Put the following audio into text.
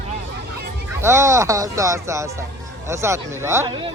हा, असा असा असा असा हात मिळवा. हा.